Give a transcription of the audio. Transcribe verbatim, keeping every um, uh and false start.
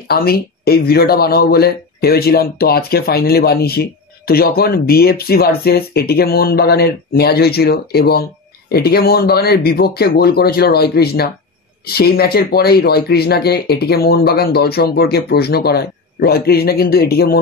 আমি এই ভিডিওটা বানাবো বলে ভেবেছিলাম, তো আজকে ফাইনালি বানিয়েছি। তো যখন বিএফসি ভার্সেস এটিকে মোহনবাগানের ম্যাচ হয়েছিল এবং এটিকে মোহনবাগানের বিপক্ষে গোল করেছিল রয় কৃষ্ণা, সেই ম্যাচের পরেই রয় কৃষ্ণাকে এটিকে মোহনবাগান দল সম্পর্কে প্রশ্ন করায় রয় কৃষ্ণা কিন্তু এটিকে মোহন।